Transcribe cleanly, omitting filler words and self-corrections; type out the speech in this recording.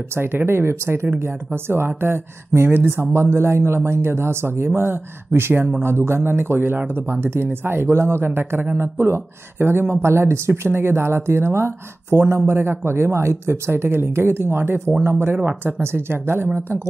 Website එකට. ඒ website එකට ගියාට පස්සේ ඔයාට මේ වෙද්දි සම්බන්ධ වෙලා ඉන්න ළමයින්ගේ අදහස් වගේම විෂයන් මොනවද උගන්වන්නේ, කොයි වෙලාවටද පන්ති තියෙන නිසා ඒගොල්ලන්ව කන්ටැක්ට් කරගන්නත් පුළුවන්. ඒ වගේම මම පල්ලෙහා ඩිස්ක්‍රිප්ෂන් එකේ දාලා තියෙනවා ෆෝන් නම්බර් එකක් වගේම ආයිත් වෙබ්සයිට් එකේ ලින්ක් එක. ඉතින් ඔයාට ඒ ෆෝන් නම්බර් එකට WhatsApp message එකක් දාලා එහෙම නැත්නම්